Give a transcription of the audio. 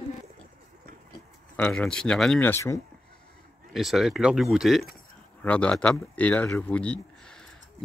Voilà, je viens de finir l'animation et ça va être l'heure du goûter, l'heure de la table. Et là, je vous dis.